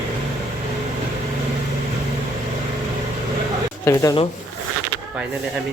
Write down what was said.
तर मित्रांनो, फायनली आम्ही.